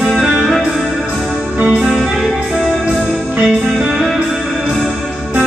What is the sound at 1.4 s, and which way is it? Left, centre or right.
Music, centre.